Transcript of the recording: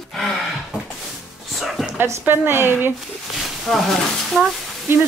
Er det spændende, Evie? Nå, Ines.